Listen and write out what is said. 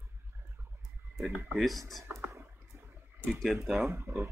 Then you paste, click enter.